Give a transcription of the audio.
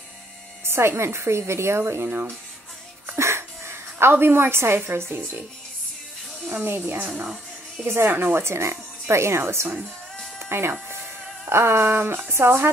Excitement-free video, but you know. I'll be more excited for his DVD. Or maybe, I don't know. Because I don't know what's in it. But you know, this one. I know. So I'll have